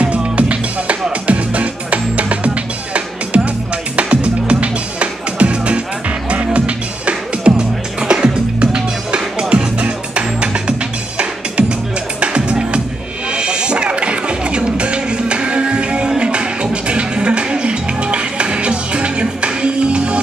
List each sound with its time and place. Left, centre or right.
0.0 s music: right
12.2 s music: right